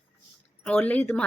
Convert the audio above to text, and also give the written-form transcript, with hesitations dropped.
Only ఇది.